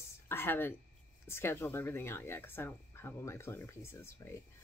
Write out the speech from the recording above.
I haven't scheduled everything out yet because I don't have all my planner pieces, right?